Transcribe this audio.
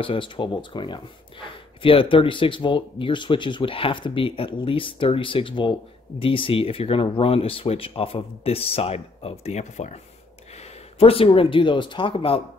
It has 12 volts going out. If you had a 36 volt, your switches would have to be at least 36 volt DC if you're going to run a switch off of this side of the amplifier. First thing we're going to do though is talk about